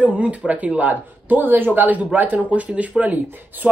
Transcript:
Muito por aquele lado. Todas as jogadas do Brighton eram construídas por ali.